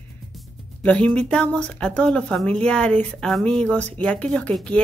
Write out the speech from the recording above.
Los invitamos a todos los familiares, amigos y aquellos que quieran.